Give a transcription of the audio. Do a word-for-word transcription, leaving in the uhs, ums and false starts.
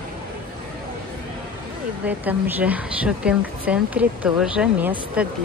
И в этом же шопинг-центре тоже место для